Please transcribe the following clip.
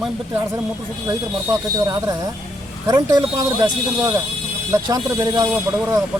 ಬಿಟ್ಟು ಎರಡು ಸಲ ಮೋಟ್ರ್ ಸುಟ್ಟು ರೈತರು ಮರ್ಕೊಳಕತ್ತಿದ್ದಾರೆ. ಆದ್ರೆ ಕರೆಂಟ್ ಇಲ್ಲಪ್ಪ ಅಂದ್ರೆ ಬ್ಯಾಸಿಗೆ ದಿನದಾಗ ಲಕ್ಷಾಂತರ ಬೆಲೆ ಬಾಳುವ ಬಡವರ.